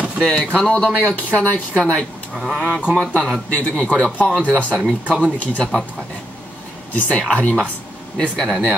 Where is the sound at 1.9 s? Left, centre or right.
Centre.